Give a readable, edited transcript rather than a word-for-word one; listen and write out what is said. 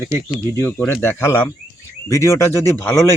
একটু ভিডিও করে দেখালাম। ভিডিওটা যদি ভালো লেগে।